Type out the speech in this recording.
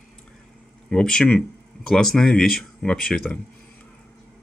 В общем, классная вещь вообще-то.